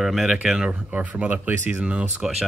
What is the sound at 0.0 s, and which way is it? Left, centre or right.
Speech, centre.